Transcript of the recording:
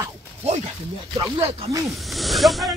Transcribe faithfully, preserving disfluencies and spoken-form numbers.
Oiga, se me atravió el camino. Yo.